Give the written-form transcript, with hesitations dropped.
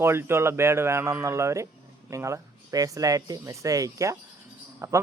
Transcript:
Quality ഉള്ള bird വേണമെന്നുള്ളവർ നിങ്ങൾ പേഴ്സണലായിട്ട് മെസ്സേജ് അയയ്ക്കുക. അപ്പം.